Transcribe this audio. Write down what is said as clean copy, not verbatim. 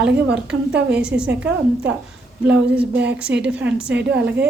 అలాగే వర్క్ అంతా వేసేసాక అంతా blouses back side, front side అలాగే.